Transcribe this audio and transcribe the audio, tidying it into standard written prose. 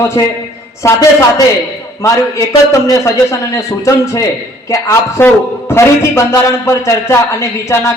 છે. સાથે સાથે મારું એક જ તમને સજેશન અને સૂચન છે કે આપ સૌ ફરીથી બંધારણ પર ચર્ચા અને વિચારણા.